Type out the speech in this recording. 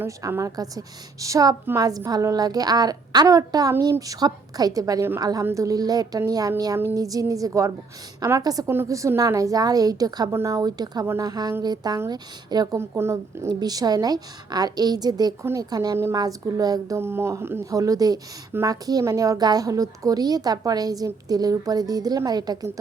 আমার কাছে সব মাছ ভালো লাগে। আর আরও একটা, আমি সব খাইতে পারি আলহামদুলিল্লাহ। এটা নিয়ে আমি আমি নিজে নিজে গর্ব। আমার কাছে কোনো কিছু না নাই যে আর এইটা খাবো না ওইটা খাবো না, হাংরে তাংরে এরকম কোনো বিষয় নাই। আর এই যে দেখুন, এখানে আমি মাছগুলো একদম হলুদে মাখিয়ে, মানে ওর গায়ে হলুদ করিয়ে তারপরে এই যে তেলের উপরে দিয়ে দিলাম। আর এটা কিন্তু